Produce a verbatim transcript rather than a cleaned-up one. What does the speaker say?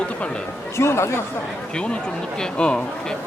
어떡할래? 기온 나중에 합시다. 기온은 좀 늦게. 어. 오케이.